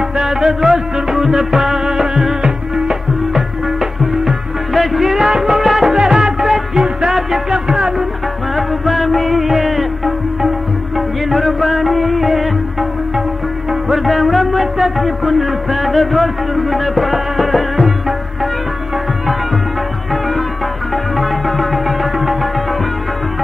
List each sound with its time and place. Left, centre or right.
0.2 s music: centre
5.9 s music: right
6.4 s music: centre
6.8 s music: right
8.5 s music: centre
13.7 s music: centre
20.9 s music: centre